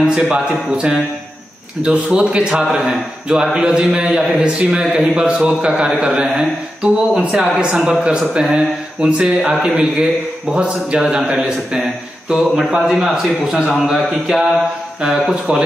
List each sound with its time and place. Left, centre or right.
0.0 s a man's voice: centre
1.8 s a man's voice: right